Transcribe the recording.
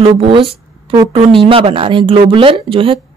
ग्लोबोज protonema बना रहे हैं, ग्लोबुलर जो है।